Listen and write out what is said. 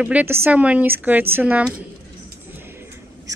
Рублей. Это самая низкая цена.